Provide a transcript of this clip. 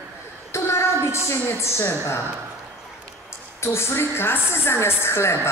Tu narobić się nie trzeba. Tu frykasy zamiast chleba.